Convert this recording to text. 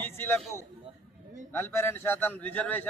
బీసీలకు 42% రిజర్వేషన్.